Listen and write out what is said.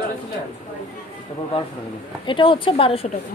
এটা হচ্ছে 1200 টাকা।